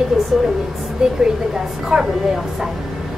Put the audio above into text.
Baking soda mix, they create the gas carbon dioxide.